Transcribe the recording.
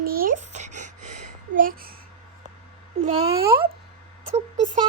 Ve çok güzel.